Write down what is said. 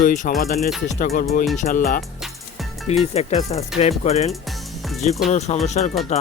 সমাধানের চেষ্টা করব ইনশাল্লাহ। প্লিজ একটা সাবস্ক্রাইব করেন। যে কোনো সমস্যার কথা।